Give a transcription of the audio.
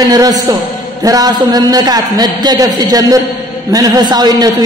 ረስቶ በራሱ መመካት መደገፍ ሲጀምር መንፈሳዊነቱ።